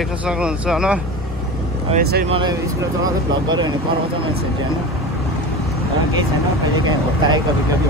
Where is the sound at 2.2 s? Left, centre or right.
Centre.